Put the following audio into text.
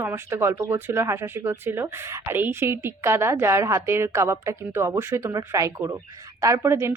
আমার সাথে গল্প করছিল, হাসাহাসি করছিল। আর এই সেই টিক্কাদা, যার হাতের কাবাবটা কিন্তু অবশ্যই তোমরা ট্রাই করো। তারপরে দেন।